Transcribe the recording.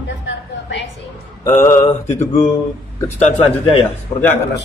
Daftar ke PSI? Ditunggu kejutan selanjutnya ya. Sepertinya akan.